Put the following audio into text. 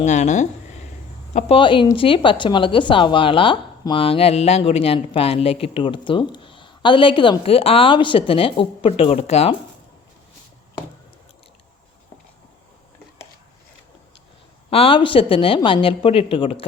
ആണ്. അപ്പോൾ ഇഞ്ചി, പച്ചമുളക്, സവാള, മാങ്ങ എല്ലാം കൂടി ഞാൻ പാനിലേക്ക് ഇട്ട് കൊടുത്തു. അതിലേക്ക് നമുക്ക് ആവശ്യത്തിന് ഉപ്പിട്ട് കൊടുക്കാം. ആവശ്യത്തിന് മഞ്ഞൾപ്പൊടി ഇട്ട് കൊടുക്കാം.